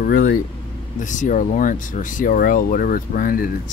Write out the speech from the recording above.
Really, the CR Laurence or CRL, whatever it's branded, it's